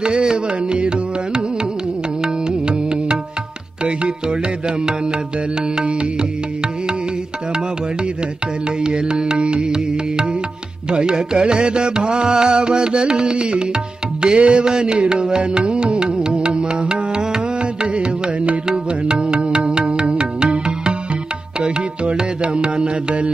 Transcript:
ದೇವನಿರುವನು. ಕಹಿ ತೊಳೆದ ಮನದಲ್ಲಿ, ತಮವಳಿದ ತಲೆಯಲ್ಲಿ, ಭಯ ಕಳೆದ ಭಾವದಲ್ಲಿ ದೇವನಿರುವನು, ಮಹಾದೇವನಿರುವನು. ಕಹಿ ತೊಳೆದ ಮನದಲ್ಲಿ.